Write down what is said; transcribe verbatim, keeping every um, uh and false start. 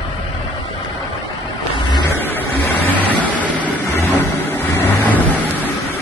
(no speech)